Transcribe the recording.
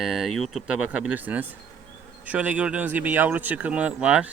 YouTube'da bakabilirsiniz. Şöyle gördüğünüz gibi yavru çıkımı var.